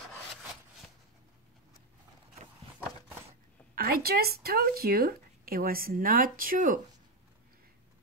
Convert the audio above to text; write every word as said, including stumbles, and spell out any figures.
I just told you it was not true.